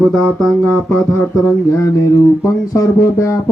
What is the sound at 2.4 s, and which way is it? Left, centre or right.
Speech, left.